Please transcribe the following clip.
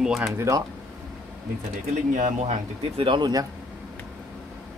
Mua hàng dưới đó. Mình sẽ để cái link mua hàng trực tiếp dưới đó luôn nhé.